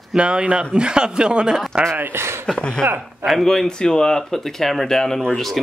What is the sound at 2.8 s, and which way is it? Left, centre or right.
Speech, right.